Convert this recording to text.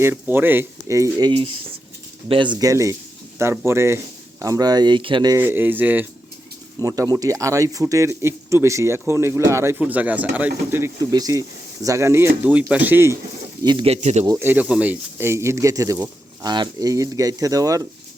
এরপরে এই এই ব্যাচ গেলে তারপরে আমরা এইখানে এই যে মোটামুটি 2.5 ফুটের একটু বেশি, এখন এগুলো 2.5 ফুট জায়গা আছে, 2.5 ফুটের একটু বেশি জায়গা নিয়ে দুই পাশেই ইট গাঁথে দেবো, এইরকম এই ইট গাঁথে দেবো। আর এই ইট গাঁথে দেওয়ার